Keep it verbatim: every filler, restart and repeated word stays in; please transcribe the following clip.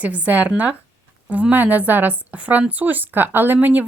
В зернах. В мене зараз французька, але мені